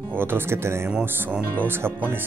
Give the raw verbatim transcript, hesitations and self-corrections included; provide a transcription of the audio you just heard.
Otros que tenemos son los japoneses.